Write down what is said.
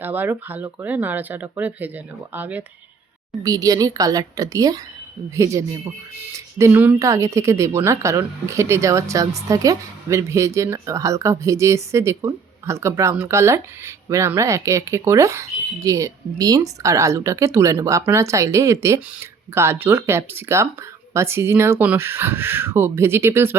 আবারও ভালো করে নাড়াচাড়া করে ভেজে নেব। আগে বিরিয়ানির কালারটা দিয়ে ভেজে নেব। দিয়ে নুনটা আগে থেকে দেবো না, কারণ ঘেটে যাওয়ার চান্স থাকে। এবার ভেজে হালকা ভেজে এসছে, দেখুন হালকা ব্রাউন কালার। এবার আমরা একে একে করে যে বিনস আর আলুটাকে তুলে নেব। আপনারা চাইলে এতে গাজর, ক্যাপসিকাম বা সিজনাল কোনো ভেজিটেবলস।